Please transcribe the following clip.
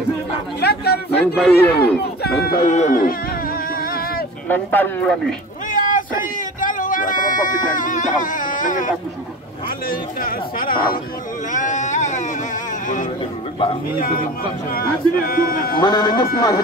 Nañ bàyyi yoon wi, nañ bàyyi yoon wi. Nañ bàyyi yoon wi. Sama mbokki taalibe yi taxaw, nañ leen àgg suuf. Waaw. Ma ne na ñëpp.